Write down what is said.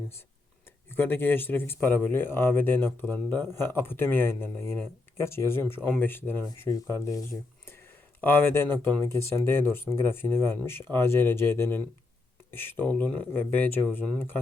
Yukarıdaki e eşittir fx parabolü A ve D noktalarında, Apotemi yayınlarından yine. Gerçi yazıyormuş 15 deneme, şu yukarıda yazıyor. A ve D noktalarını kesen D doğrusunun grafiğini vermiş. AC ile CD'nin eşit olduğunu ve BC uzunluğunun kaç